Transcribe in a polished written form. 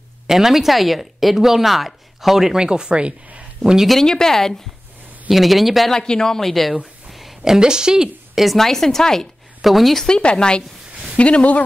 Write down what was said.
And let me tell you, it will not hold it wrinkle-free. When you get in your bed, you're going to get in your bed like you normally do. And this sheet is nice and tight. But when you sleep at night, you're going to move